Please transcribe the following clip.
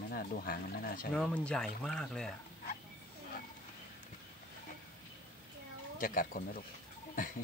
ไม่น่าดูหางมันไม่น่าใช่ เนื้อมันใหญ่มากเลยอะ จะกัดคนไหมลูก?